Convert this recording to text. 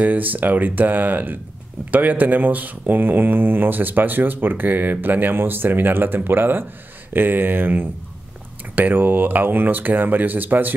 Ahorita todavía tenemos unos espacios porque planeamos terminar la temporada, pero aún nos quedan varios espacios.